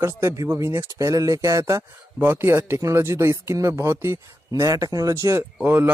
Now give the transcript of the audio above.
कर सकते हैं, Vivo V Next पहले लेके आया था, बहुत ही टेक्नोलॉजी तो स्क्रीन में बहुत ही नया टेक्नोलॉजी है और।